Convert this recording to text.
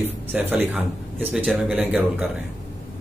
सैफ अली खान इस पिक्चर में विलेन के रोल कर रहे हैं।